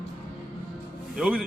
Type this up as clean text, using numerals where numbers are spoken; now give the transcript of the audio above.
여기서.